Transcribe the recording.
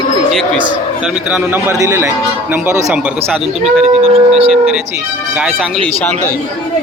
21. तर मित्रांनो, नंबर दिलेला आहे, नंबरवर संपर्क साधून तुम्ही खरेदी करू शकता. शेतकऱ्याची गाय चांगली, शांत आहे.